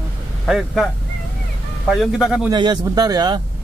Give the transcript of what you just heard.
Ayo Kak, Payung kita kan punya ya sebentar ya.